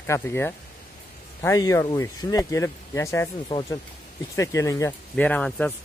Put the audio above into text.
Diqqatiga tayyor uy. Shunday kelib yashaysiz, misol uchun ikkita kelinga beraman desangiz.